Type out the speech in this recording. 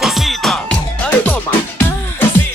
Cosita. Ay, toma.